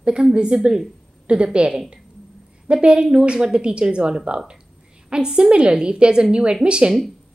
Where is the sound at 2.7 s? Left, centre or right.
Right.